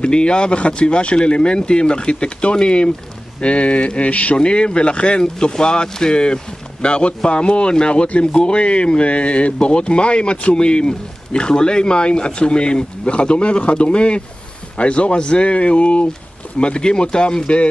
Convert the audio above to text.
בנייה וחציבה של אלמנטים ארכיטקטוניים שונים, ולכן תופעת מערות פעמון, מערות למגורים, בורות מים עצומים, מכלולי מים עצומים וכדומה וכדומה. האזור הזה הוא מדגים אותם.